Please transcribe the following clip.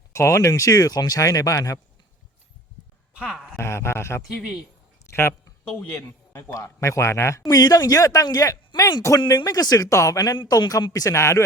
ขอหนึ่งชื่อของใช้ในบ้านครับ ผ้า ผ้าครับ ทีวี ครับ ตู้เย็นไม่กว่า ไม่ขวาดนะ มีตั้งเยอะตั้งแยะ แม่งคนหนึ่งแม่งก็สึกตอบ อันนั้นตรงคำปริศนาด้วย